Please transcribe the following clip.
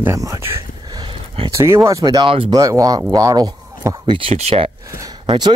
That much. All right, so you can watch my dog's butt waddle while we chit chat. All right, so.